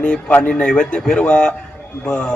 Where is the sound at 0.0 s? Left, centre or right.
Left.